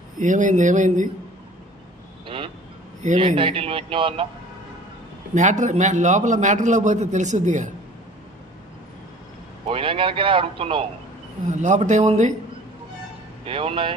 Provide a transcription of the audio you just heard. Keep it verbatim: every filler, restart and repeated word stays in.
ఏమైంది ఏమైంది? ఉం? ఏ ఏమైంది? టైటిల్ పెట్టినావు అన్న? మ్యాటర్ లోపల మ్యాటర్లో పోతే తెలుసుద్దిగా. పోయినా కనుకనే అడుగుతున్నావు. ఆ, లోపట ఏముంది? ఏమున్నాయి?